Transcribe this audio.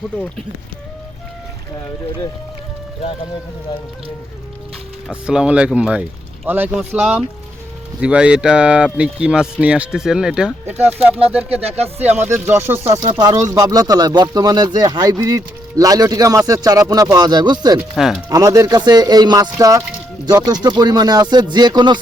আসসালামু আলাইকুম ভাই। ওয়ালাইকুম আসসালাম। জি ভাই, এটা আপনি কি মাছ নিয়ে আসতেছেন? এটা এটা হচ্ছে আপনাদেরকে দেখাচ্ছি আমাদের যশোর চাষা পারস বাবলাতলায় বর্তমানে যে হাইব্রিড লাইলোটিকা মাছের চারাপোনা পাওয়া যায়, বুঝছেন? হ্যাঁ। আমাদের কাছে এই মাছটা যথেষ্ট পরিমাণে আছে, যে কোনো।